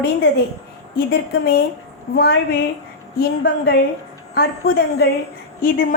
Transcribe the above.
முடிந்தது. இதற்கு மேல் வாழ்வில் இன்பங்கள், அற்புதங்கள் இது.